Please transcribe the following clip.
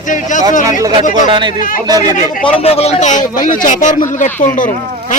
అపార్ట్మెంట్లు కట్టుకోవడానికి తీసుకునేది ఇది. పొరంబోకులంతా మళ్ళీ వచ్చి అపార్ట్మెంట్లు కట్టుకుంటారు.